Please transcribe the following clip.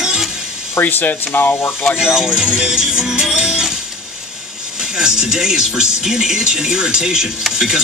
Presets and all work like they always did. Today is for skin itch and irritation because.